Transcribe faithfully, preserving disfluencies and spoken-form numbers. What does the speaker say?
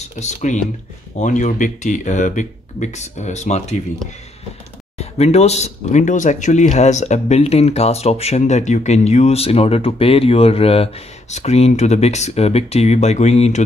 Screen on your big T, uh, big big uh, smart T V. Windows Windows actually has a built-in cast option that you can use in order to pair your uh, screen to the big uh, big T V by going into